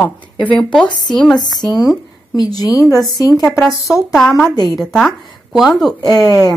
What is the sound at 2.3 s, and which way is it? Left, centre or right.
A woman's voice, left.